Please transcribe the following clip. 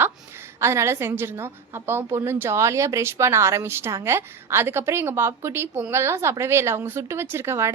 அதனால் செஞ்சுருந்தோம். அப்பாவும் பொண்ணும் ஜாலியாக ப்ரஷ் பண்ண ஆரம்பிச்சிட்டாங்க. அதுக்கப்புறம் எங்கள் பாப்புக்குட்டி பொங்கல்லாம் சாப்பிடவே இல்லை. அவங்க சுட்டு வச்சிருக்க வடை.